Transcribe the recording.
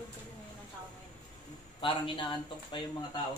Kasi ngayon ang tao ngayon. Parang inaantok pa yung mga tao.